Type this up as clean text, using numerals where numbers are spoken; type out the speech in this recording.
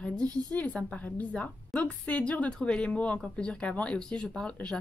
Difficile et ça me paraît bizarre. Donc c'est dur de trouver les mots, encore plus dur qu'avant, et aussi je parle jamais.